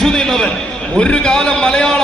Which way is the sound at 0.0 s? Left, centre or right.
Centre.